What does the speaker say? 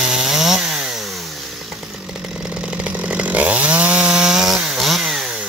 (no speech)